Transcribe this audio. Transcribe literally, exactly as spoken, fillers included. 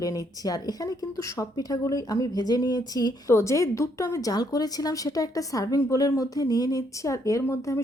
নিচ্ছি। আর এখানে কিন্তু সব পিঠাগুলোই আমি ভেজে নিয়েছি। তো যে দুধটা আমি জাল করেছিলাম সেটা একটা সার্ভিং বোলের মধ্যে নিয়ে নিচ্ছি। আর এর মধ্যে আমি